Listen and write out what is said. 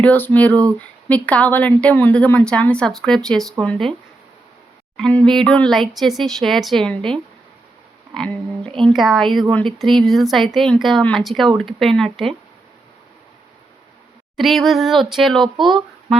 Videos మీకు కావాలంటే ముందుగా మన ఛానల్ సబ్స్క్రైబ్ చేసుకోండి అండ్ వీడియోని లైక్ చేసి షేర్ చేయండి. అండ్ ఇంకా ఇదిగోండి 3 విజిల్స్ అయితే ఇంకా మంచిగా ఉడికిపోయినట్టే. 3 విజిల్స్ వచ్చేలోపు.